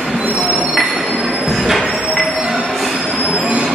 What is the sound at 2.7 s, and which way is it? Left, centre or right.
Train, centre.